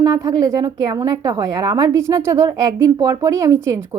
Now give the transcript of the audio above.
না থাকলে যেন কেমন একটা হয়। আর আমার বিছানার চাদর একদিন পর পরই আমি চেঞ্জ করি।